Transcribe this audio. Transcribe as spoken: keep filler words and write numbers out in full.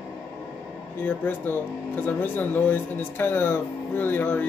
Here at Bristol, because I'm originally Lloyd's and it's kind of really hard.